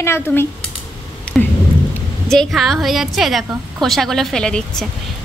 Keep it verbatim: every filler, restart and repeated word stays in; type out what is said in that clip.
নাও তুমি। যেই খাওয়া হয়ে যাচ্ছে দেখো খোসাগুলো ফেলে দিচ্ছে।